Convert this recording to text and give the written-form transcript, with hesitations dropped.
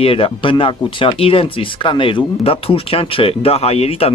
Բնակության իրենց իսկ տներում, դա Թուրքիան չէ, դա հայերի։